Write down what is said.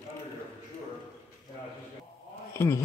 In